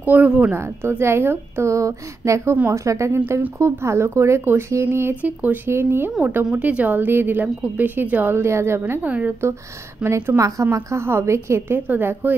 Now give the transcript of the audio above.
করব না। তো যাই হোক, তো দেখো মশলাটা কিন্তু আমি খুব ভালো করে কষিয়ে নিয়েছি। কষিয়ে নিয়ে মোটামুটি জল দিয়ে দিলাম, খুব বেশি জল দেওয়া যাবে না, কারণ এটা তো মানে একটু মাখা মাখা হবে খেতে। তো দেখো।